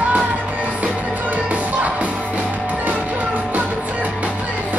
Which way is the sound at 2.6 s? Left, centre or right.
Right.